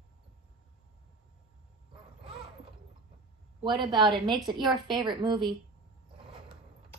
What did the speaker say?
What about it makes it your favorite movie?